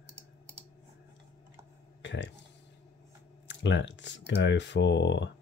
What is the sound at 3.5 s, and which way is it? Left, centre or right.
Speech, left.